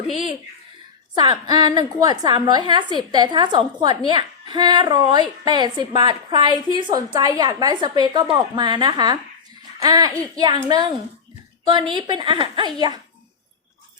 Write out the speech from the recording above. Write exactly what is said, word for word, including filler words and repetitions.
ที่ สามอ่าหนึ่งขวด สามร้อยห้าสิบ แต่ถ้า สอง ขวดเนี่ย ห้าร้อยแปดสิบ บาท ใครที่สนใจอยากได้สเปรย์ก็บอกมานะคะ อ่าอีกอย่างหนึ่งตัวนี้เป็นอาหารไอ้ยะ